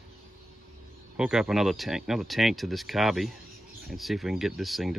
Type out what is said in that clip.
Hook up another tank to this carby and see if we can get this thing to